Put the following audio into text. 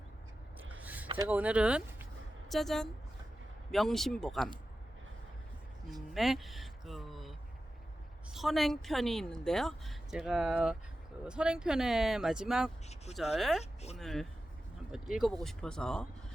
제가 오늘은 짜잔 명심보감의 그 선행편이 있는데요. 제가 그 선행편의 마지막 구절 오늘 한번 읽어보고 싶어서.